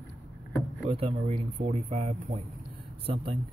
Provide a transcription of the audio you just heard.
Both of them are reading 45 point something.